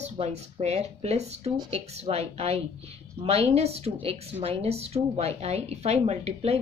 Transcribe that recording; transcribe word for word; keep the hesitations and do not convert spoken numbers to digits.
Y square plus two x y I minus two x minus two y i. If I multiply.